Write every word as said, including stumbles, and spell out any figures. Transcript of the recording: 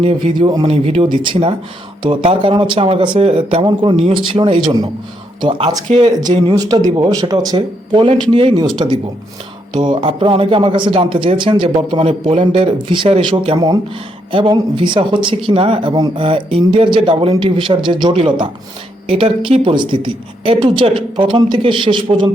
নিয়ে ভিডিও মানে ভিডিও দিচ্ছি না। তো তার কারণ হচ্ছে আমার কাছে তেমন কোনো নিউজ ছিল না এই জন্য। তো আজকে যে নিউজটা দিব সেটা হচ্ছে পোল্যান্ড নিয়েই নিউজটা দিব। তো আপনারা অনেকে আমার কাছে জানতে চেয়েছেন যে বর্তমানে পোল্যান্ডের ভিসা রেশিও কেমন এবং ভিসা হচ্ছে কি না এবং ইন্ডিয়ার যে ডাবল এন্ট্রি ভিসার যে জটিলতা, এটার কি পরিস্থিতি, এ টু জেড প্রথম থেকে শেষ পর্যন্ত।